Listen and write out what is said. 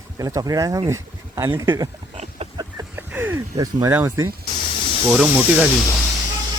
त्याला चॉकलेट आहे सांगू आणि जस्ट मजा मस्ती. पोरं मोठी झाली.